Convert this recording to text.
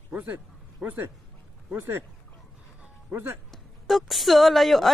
Pusti, pusti, pusti, pusti. Tukso, layo.